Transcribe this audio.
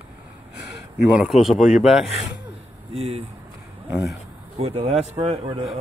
You want a close up of your back? Yeah. All right. What, the last spread or the?